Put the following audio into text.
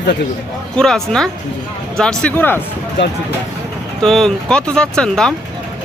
কুরাস না? জার্সি কুরাস। তো কত যাচ্ছেন দাম?